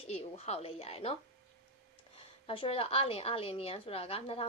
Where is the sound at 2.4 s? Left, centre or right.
Left.